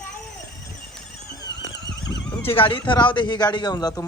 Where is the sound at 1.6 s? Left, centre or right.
Left.